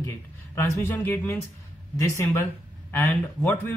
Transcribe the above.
Gate. Transmission gate means this symbol, and what we